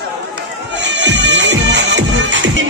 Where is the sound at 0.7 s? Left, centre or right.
Right.